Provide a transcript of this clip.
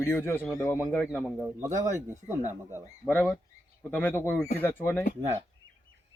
Video જોયો છે, દવા મંગાવે કે ના મંગાવે? મગાવાય જ નહીં, શું કામ ના મગાવાય? બરાબર, તો તમે તો કોઈ ઓળખીતા છો નહીં. ના.